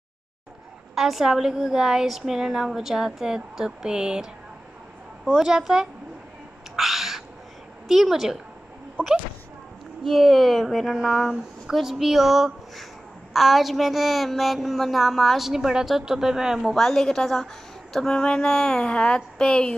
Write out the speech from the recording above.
अस्सलाम वालेकुम गाइस, मेरा नाम वजाहत है। दोपहर हो जाता है 3 बजे। ओके, ये मेरा नाम कुछ भी हो। आज मैं नमाज नहीं पढ़ा था तो मैं मोबाइल देख रहा था, तो मैंने हाथ पे।